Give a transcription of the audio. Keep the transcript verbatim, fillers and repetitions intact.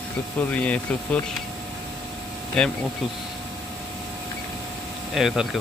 sıfır Y sıfır M otuz. Evet arkadaşlar.